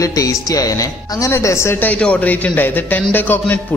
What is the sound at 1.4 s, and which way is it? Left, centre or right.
Speech, left.